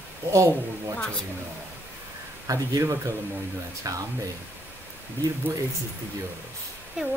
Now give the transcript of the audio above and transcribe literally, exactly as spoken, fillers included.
Overwatch oyunu. Hadi gir bakalım oyununa Çağan Bey. Bir bu eksikti diyoruz.